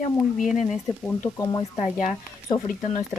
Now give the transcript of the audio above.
Muy bien en este punto cómo está ya sofrita nuestra.